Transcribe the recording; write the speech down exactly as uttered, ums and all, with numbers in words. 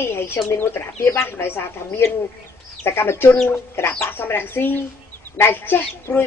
ហើយខ្ញុំមានមោទនភាពណាដោយសារថាមានសកម្មជនគណបក្សសមរង្ស៊ីដែលចេះព្រួយ។